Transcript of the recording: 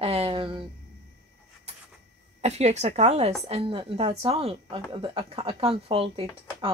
A few extra colors, and that's all. I can't fault it.